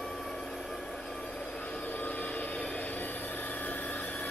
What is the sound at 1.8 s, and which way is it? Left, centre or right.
Vehicle, left.